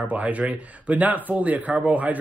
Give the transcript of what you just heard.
Carbohydrate, but not fully a carbohydrate.